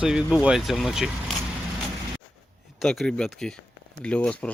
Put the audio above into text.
Це відбувається вночі. І так, ребятки, для вас.